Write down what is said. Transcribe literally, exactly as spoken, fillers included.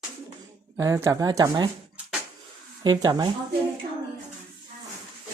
เออจับได้จับไหม เอมจับไหม อ๋อเจอในช่องนี้เหรอคะใช่